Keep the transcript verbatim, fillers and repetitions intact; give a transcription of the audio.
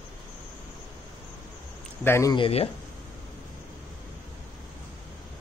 Dining area.